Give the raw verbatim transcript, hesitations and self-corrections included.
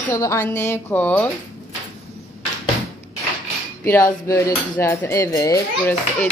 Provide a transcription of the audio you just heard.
Çatalı anneye koy. Biraz böyle düzeltin. Evet, burası.